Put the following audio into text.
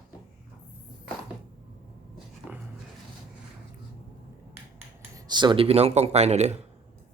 สวัสดีพี่น้องป้องไปหน่อยเร็ว